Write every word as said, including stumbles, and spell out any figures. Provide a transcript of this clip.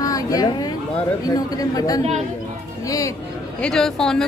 आ गया है इन लोगों के लिए मटन। ये ये जो फोन में।